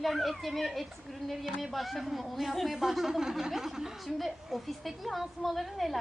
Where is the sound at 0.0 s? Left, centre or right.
Centre.